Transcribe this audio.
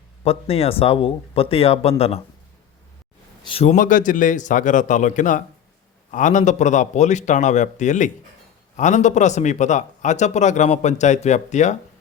ಪತ್ನಿಯ ಸಾವು, ಪತಿಯ ಬಂಧನ. ಶಿವಮೊಗ್ಗ ಜಿಲ್ಲೆ ಸಾಗರ ತಾಲೂಕಿನ ಆನಂದಪುರದ ಪೊಲೀಸ್ ಠಾಣಾ ವ್ಯಾಪ್ತಿಯಲ್ಲಿ ಆನಂದಪುರ ಸಮೀಪದ ಆಚಾಪುರ ಗ್ರಾಮ ಪಂಚಾಯತ್ ವ್ಯಾಪ್ತಿಯ.